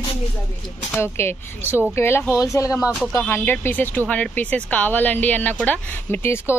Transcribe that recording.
Is available. Okay, so ఒకవేళ హోల్సేల్గా మాకు ఒక 100 పీసెస్, 200 పీసెస్ కావాలండి అన్నా కూడా మీరు తీసుకో.